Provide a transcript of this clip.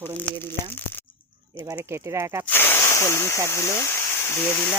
ফোড়ন দিয়ে দিলাম। এবারে কেটে রাখা কলমি শাকগুলো দিয়ে দিলাম।